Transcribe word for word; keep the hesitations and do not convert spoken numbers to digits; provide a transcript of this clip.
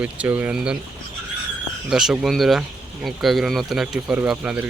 শুভেচ্ছা অভিনন্দন। দর্শক বন্ধুরা, মক্কা এগ্রো নতুন একটি পর্বে আপনাদের।